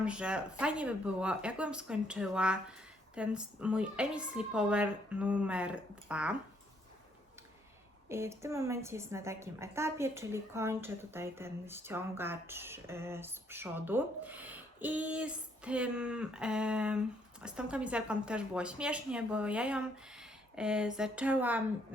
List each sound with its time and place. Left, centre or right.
0.0 s a woman's voice: centre
8.1 s a woman's voice: centre